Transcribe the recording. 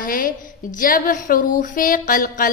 है जब हुरूफ़ क़लक़ला।